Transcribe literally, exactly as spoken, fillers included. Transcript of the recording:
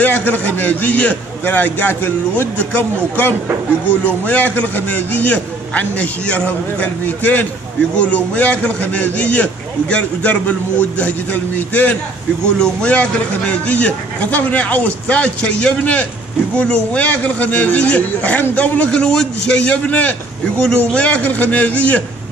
ياكل خنيزيه، ترى جات الود كم وكم، يقولوا ما ياكل خنيزيه، عنا شيرهم جت الميتين، يقولوا ما ياكل خنيزيه، ودرب المودة جت الميتين، يقولوا ما ياكل خنيزيه، خطفنا عوستاج شيبنا، يقولوا ما ياكل خنيزيه، الحين قبلك الود شيبنا، يقولوا ما ياكل خنيزيه.